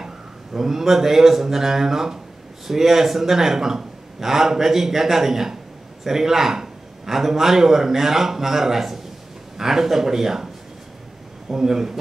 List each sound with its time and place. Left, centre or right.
0.6 s a man's voice: centre